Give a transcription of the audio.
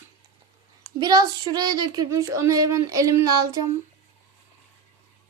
Biraz şuraya dökülmüş. Onu hemen elimle alacağım.